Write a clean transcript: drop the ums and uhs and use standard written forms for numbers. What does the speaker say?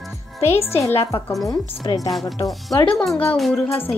Paste எல்லா பக்கமும் spread ஆகட்டும். வடுமாங்காய் ஊறுகாய்.